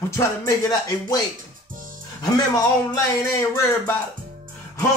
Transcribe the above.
I'm trying to make it out they way. I'm in my own lane, I ain't worried about it.